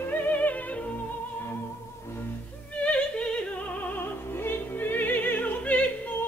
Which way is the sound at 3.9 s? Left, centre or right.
Left.